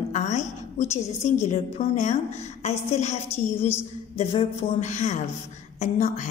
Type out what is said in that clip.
I, which is a singular pronoun, I still have to use the verb form have and not.